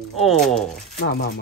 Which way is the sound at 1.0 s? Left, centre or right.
Left.